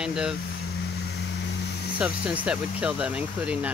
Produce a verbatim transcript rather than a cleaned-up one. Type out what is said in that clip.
Of substance that would kill them, including